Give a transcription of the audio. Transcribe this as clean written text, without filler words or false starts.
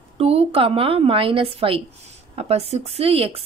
2 comma -5. அப்போ 6 x.